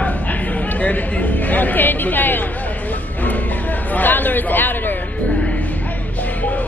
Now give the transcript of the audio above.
Candy Key. On Candy Town. Skylar is out of there.